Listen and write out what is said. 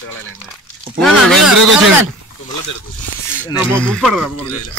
എന്തൊക്കെ ചെയ്യണം?